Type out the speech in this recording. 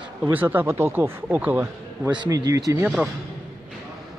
Высота потолков около 8-9 метров.